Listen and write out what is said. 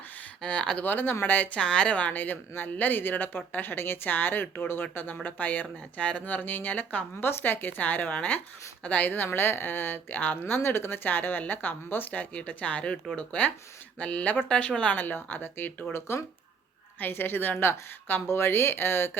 അതുപോലെ നമ്മുടെ ചാരമാണേലും നല്ല രീതിയിലുള്ള പൊട്ടാഷ് അടങ്ങിയ ചാരം ഇട്ട് കൊടുക്കും കേട്ടോ നമ്മുടെ പയറിന്. ചാരം എന്ന് പറഞ്ഞു കഴിഞ്ഞാൽ കമ്പോസ്റ്റാക്കിയ ചാരമാണ്. അതായത് നമ്മൾ അന്നന്ന് എടുക്കുന്ന ചാരമല്ല, കമ്പോസ്റ്റാക്കിയിട്ട് ചാരം ഇട്ട് കൊടുക്കുക. നല്ല പൊട്ടാഷ് വളമാണല്ലോ, അതൊക്കെ ഇട്ട് കൊടുക്കും. അതിനുശേഷം ഇത് കണ്ടോ, കമ്പ് വഴി.